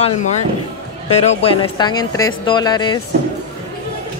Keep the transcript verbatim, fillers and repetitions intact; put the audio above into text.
Walmart. Pero bueno, están en tres dólares.